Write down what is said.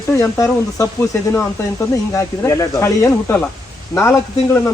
ಎಂತಾರು ಒಂದು ಸೊಪ್ಪು ಸೆದಿನೋ ಅಂತ ಇಂತಂದು ಹಿಂಗೆ ಹಾಕಿದ್ರೆ ಕಳಿ ಏನು ಹುಟ್ಟಲ್ಲ. 4 ತಿಂಗಳ.